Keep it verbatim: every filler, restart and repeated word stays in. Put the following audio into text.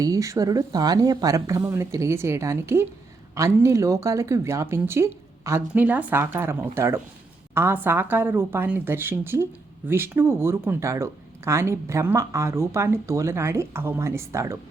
ఈశ్వరుడు తానే పరబ్రహ్మమని తెలియజేయడానికి అన్ని లోకాలకు వ్యాపించి అగ్నిలా సాకారమవుతాడు. ఆ సాకార రూపాన్ని దర్శించి విష్ణువు ఊరుకుంటాడు. కానీ బ్రహ్మ ఆ రూపాన్ని తోలనాడి అవమానిస్తాడు.